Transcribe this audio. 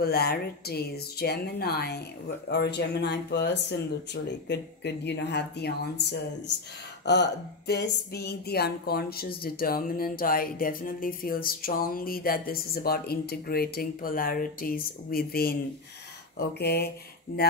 Polarities, Gemini or a Gemini person literally could you know, have the answers. This being the unconscious determinant, I definitely feel strongly that this is about integrating polarities within. Okay, now.